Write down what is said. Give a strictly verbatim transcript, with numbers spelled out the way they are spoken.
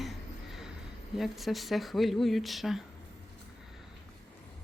Як це все хвилююче.